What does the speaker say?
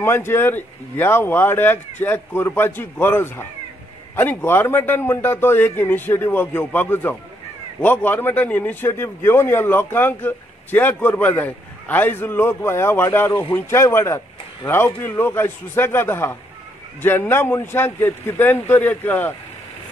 टायमाचेर ह्या वाड्याक चॅक करपाची गरज आहा आनी गोवोरमेंटान म्हणटा तो एक इनिशिएटीव हो घेवपाकूच जावं. हो गोवोरमेंटान इनिशिएटीव घेवन ह्या लोकांक चॅक करपा जाय. आयज लोक ह्या वाड्यार खंयच्याय वाड्यार रावपी लोक आयज सुसेगाद आहा. जेन्ना मनशांक कितेंय तर एक.